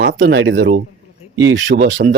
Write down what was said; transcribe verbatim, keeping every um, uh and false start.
ಮಾತನಾಡಿದರು. ಈ ಶುಭ ಸಂದರ್ಭ.